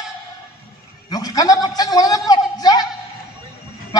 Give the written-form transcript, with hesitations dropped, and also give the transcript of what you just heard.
Noksana batja, nongana batja.